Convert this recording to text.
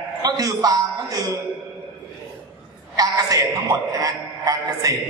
ก็คือฟาร์มก็คือ การเกษตรทั้งหมดใช่ไหมการเกษตร